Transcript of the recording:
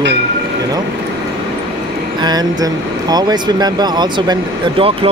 Doing, you know? And always remember also when a door